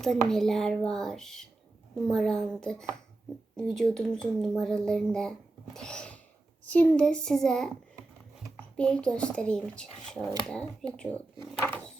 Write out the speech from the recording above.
Neler var? Numarandı. Vücudumuzun numaraları ne? Şimdi size bir göstereyim için şöyle vücudumuz.